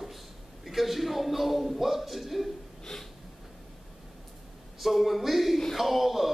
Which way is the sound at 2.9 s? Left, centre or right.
Centre.